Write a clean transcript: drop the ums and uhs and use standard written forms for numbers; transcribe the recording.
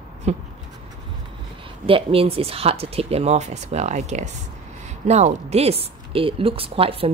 That means it's hard to take them off as well, I guess. Now this, it looks quite familiar.